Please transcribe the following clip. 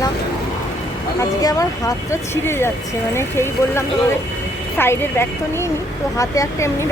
আজকে আমার হাতটা ছিঁড়ে যাচ্ছে, মানে সেই বললাম তোমাদের সাইডের ব্যাগ তো নিইনি, তো হাতে একটা এমনি।